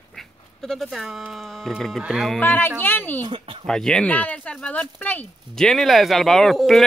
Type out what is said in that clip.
Para Jenny. Para Jenny. La del Salvador Play. Jenny, la de Salvador Play.